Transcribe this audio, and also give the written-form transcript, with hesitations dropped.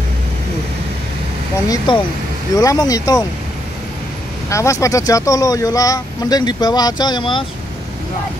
Mau ngitung, Yola mau ngitung. Awas pada jatuh loh Yola, mending di bawah aja ya Mas.